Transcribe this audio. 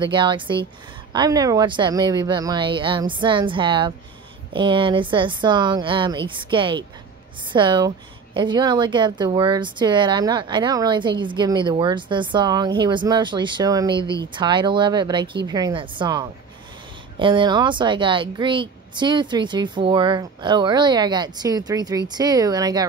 The Galaxy. I've never watched that movie, but my sons have. And it's that song, Escape. So if you want to look up the words to it, I don't really think he's giving me the words to the song. He was mostly showing me the title of it, but I keep hearing that song. And then also I got Greek 2334. Oh, earlier I got 2332, and I got